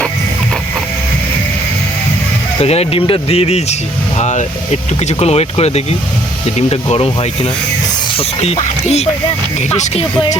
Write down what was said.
তো এখানে ডিমটা দিয়ে দিয়েছি, আর একটু কিছুক্ষণ ওয়েট করে দেখি যে ডিমটা গরম হয় কিনা। সত্যি।